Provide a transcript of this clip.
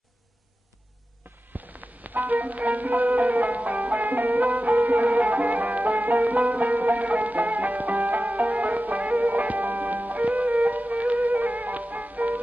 (no speech)